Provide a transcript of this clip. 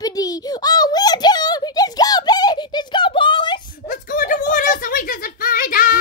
Oh, we are doing! Let's go, baby! Let's go, boys! Let's go underwater so he doesn't find us!